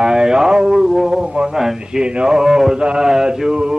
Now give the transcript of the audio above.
Old woman, and she knows that you.